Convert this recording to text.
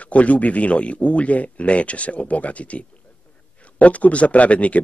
Ko ljubi vino i ulje, neće se obogatiti. Otkup za pravednike.